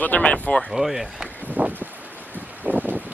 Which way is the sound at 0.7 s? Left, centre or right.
Centre.